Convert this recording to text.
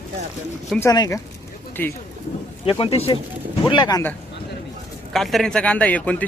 तुमचा नाही का? ठीक. 2900. कुठला कांदा? कातरणीचा कांदा 29.